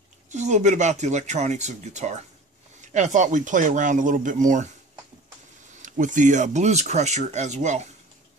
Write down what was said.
Just a little bit about the electronics of guitar. And I thought we'd play around a little bit more with the Bluescrusher as well.